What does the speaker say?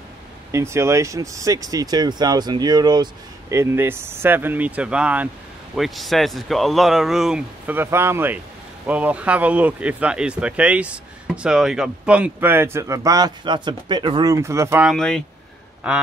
Insulation, 62,000 euros in this 7-meter van, which says it's got a lot of room for the family. Well, we'll have a look if that is the case. So you've got bunk beds at the back, that's a bit of room for the family.